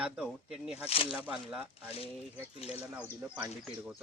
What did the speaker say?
यादव त्यांनी हा किल्ला बांधला आणि ह्या किल्ल्याला नाव दिलं पांडी पेडगावचा.